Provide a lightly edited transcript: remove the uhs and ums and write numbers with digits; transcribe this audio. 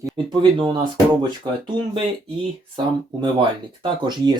Відповідно, у нас коробочка тумби і сам умивальник. Також є.